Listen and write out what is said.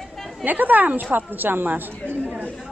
Ne kadarmış patlıcanlar?